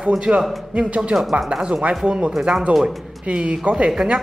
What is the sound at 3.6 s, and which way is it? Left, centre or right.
Speech, right.